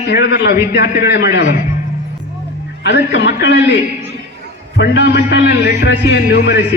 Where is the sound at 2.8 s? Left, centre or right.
Left.